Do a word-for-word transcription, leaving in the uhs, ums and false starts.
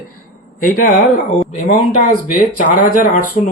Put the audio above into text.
এইটার অ্যামাউন্টটা আসবে চার হাজার আটশো।